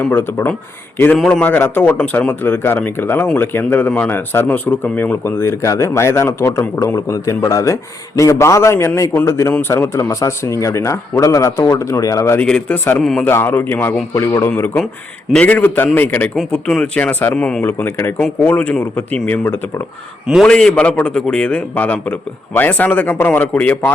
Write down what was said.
மேம்படுத்தப்படும். இதன் மூலமாக ரத்த ஓட்டம் சருமத்தில் இருக்க ஆரம்பிக்கிறதால உங்களுக்கு எந்த விதமான சரும சுருக்கமே உங்களுக்கு வந்து இருக்காது. வயதான தோற்றம் கூட உங்களுக்கு வந்து தென்படாது. நீங்கள் பாதாம் எண்ணெய் கொண்டு தினமும் சருமத்தில் மசாஜ் செஞ்சீங்க அப்படின்னா உடலில் ரத்த ஓட்டத்தினுடைய அளவு அதிகரித்து சருமம் வந்து ஆரோக்கியமாகவும் பொலிவோடவும் இருக்கும். நெகிழ்வு தன்மை கிடைக்கும். புத்துணர்ச்சியான சருமம் உங்களுக்கு வந்து கிடைக்கும். கோலோஜன் உற்பத்தி மேம்படுத்தப்படும். மூளையை பலப்படுத்தக்கூடியது பாதாம் பருப்பு. வயசானதுக்கு அப்புறம் வரக்கூடிய